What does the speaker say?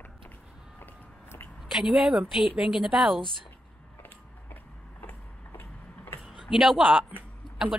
Can you hear them, Pete, ringing the bells? You know what? I'm going